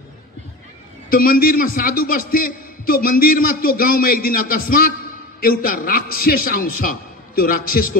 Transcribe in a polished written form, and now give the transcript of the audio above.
त्यो मन्दिरमा साधु बस्थे। त्यो मन्दिरमा, त्यो गाउँमा एक दिन अकस्मात एउटा राक्षस आउँछ। त्यो राक्षसको।